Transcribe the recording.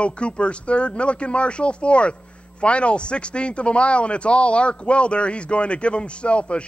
Cooper's third, Milliken Marshall fourth. Final 16th of a mile, and it's all Arc Welder. He's going to give himself a